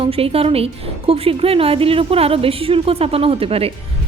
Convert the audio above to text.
এবং সেই কারণেই খুব শীঘ্রই নয়াদিল্লির ওপর আরও বেশি শুল্ক চাপানো হতে পারে।